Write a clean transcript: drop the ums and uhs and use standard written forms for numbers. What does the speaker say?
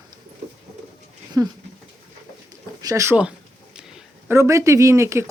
Ще що? Робити віники.